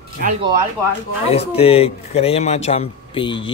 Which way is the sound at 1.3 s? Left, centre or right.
Centre.